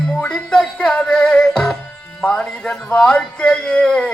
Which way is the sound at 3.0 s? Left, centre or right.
Centre.